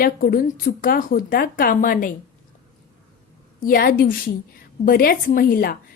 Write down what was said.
आपल्याकडून चुका होता कामा नये. या दिवशी बऱ्याच महिला.